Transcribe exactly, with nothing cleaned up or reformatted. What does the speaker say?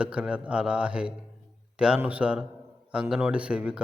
करण्यात आला आहे. त्यानुसार अंगणवाडी सेविका.